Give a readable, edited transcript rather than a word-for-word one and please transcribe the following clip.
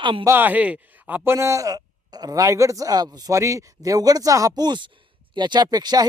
आंबा आहे. आपण रायगडचा, सॉरी, देवगडचा हापूस याच्यापेक्षाही.